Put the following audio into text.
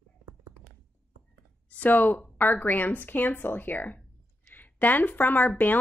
So our grams cancel here. Then from our